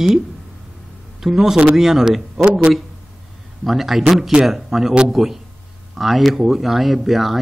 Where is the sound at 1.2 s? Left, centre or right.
Centre.